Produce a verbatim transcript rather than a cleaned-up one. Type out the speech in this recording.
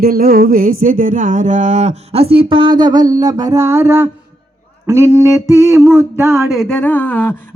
వేసెదరారా, అసిపాద వల్లభరారా, నిన్నెత్తి ముద్దాడెదరా.